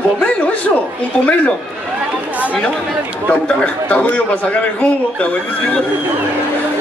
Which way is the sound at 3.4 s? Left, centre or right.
Left.